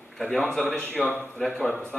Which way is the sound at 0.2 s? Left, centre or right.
Centre.